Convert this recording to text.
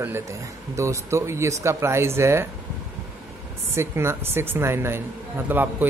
कर लेते हैं दोस्तों। ये इसका प्राइस है 699, मतलब आपको।